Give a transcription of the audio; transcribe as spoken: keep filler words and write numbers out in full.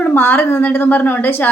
മാറി നിന്നിട്ടെന്ന് പറഞ്ഞുകൊണ്ട്.